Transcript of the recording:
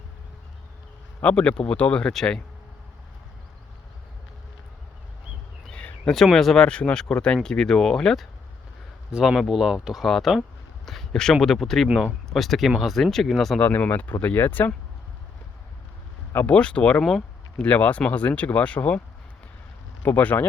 Або для побутових речей. На цьому я завершую наш коротенький відеоогляд. З вами була Автохата. Якщо вам буде потрібно ось такий магазинчик, він у нас на даний момент продається. Або ж створимо для вас магазинчик вашого побажання.